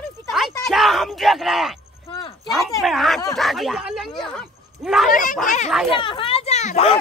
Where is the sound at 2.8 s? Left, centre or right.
Centre.